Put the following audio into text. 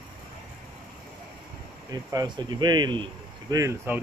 Dito tayo sa Jubail, Saudi.